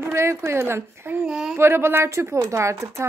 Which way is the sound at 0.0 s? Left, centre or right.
Right.